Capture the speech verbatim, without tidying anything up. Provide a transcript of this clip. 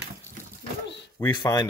We find